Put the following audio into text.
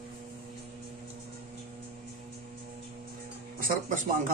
Masarap mas maanghang.